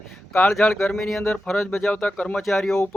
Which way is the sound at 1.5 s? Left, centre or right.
Left.